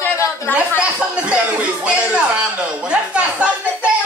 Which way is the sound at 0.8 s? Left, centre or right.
Centre.